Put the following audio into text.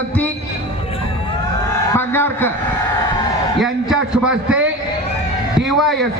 प्रतीक पांगारकर यांच्या शुभहस्ते DYS.